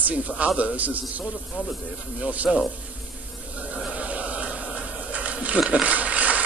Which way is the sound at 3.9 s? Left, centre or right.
Right.